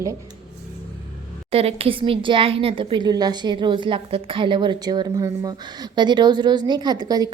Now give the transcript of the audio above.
तर खिसमिस जे आहे ना, तर पिलूला असे रोज लागतात खायला वरचेवर, म्हणून मग कधी रोज रोज नाही खात, कधी.